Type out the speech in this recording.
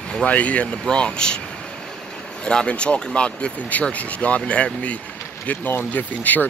Right here in the Bronx. And I've been talking about different churches. God been having me getting on different churches.